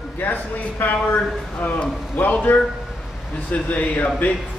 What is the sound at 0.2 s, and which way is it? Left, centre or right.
Speech, left.